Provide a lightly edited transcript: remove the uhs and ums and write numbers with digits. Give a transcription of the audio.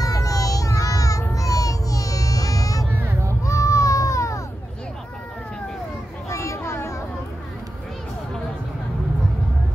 2024年。